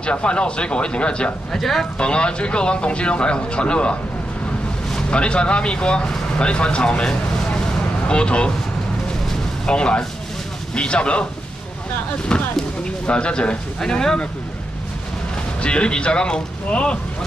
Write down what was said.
食饭后水果一定爱食。饭后水果，阮公司拢共你传好啊。共你传哈密瓜，共你传草莓、葡萄、旺来，20落。来这一个，一个你20敢有？无。